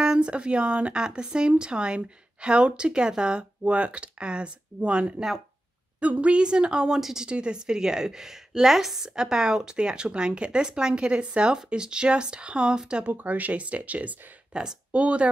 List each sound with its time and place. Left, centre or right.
0.0 s speech: centre
7.0 s a woman's voice: centre
7.2 s a woman's voice: centre
13.1 s speech: right
14.5 s speech: centre